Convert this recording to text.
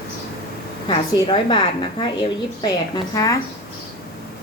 ค่ะ400 บาทนะคะ เอว28นะคะ